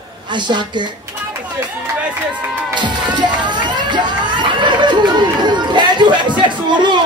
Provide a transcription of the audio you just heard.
Àṣàkẹ́. Ẹ ṣe sùúrù, ẹ ṣe sùúrù. Ẹdùn, ẹ ṣe sùúrù.